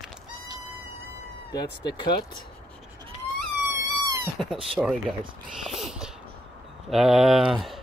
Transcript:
That's the cut. Sorry guys.